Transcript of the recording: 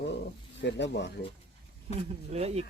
เสร็จแล้วบ่นี่ เหลืออีก